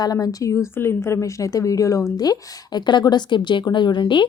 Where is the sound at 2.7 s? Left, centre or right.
Left.